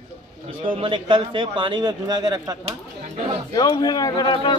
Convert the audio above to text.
इसको मैंने कल से पानी में भिगा के रखा था। क्यों भिगा के रखा?